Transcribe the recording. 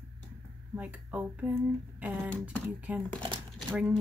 like open, and you can bring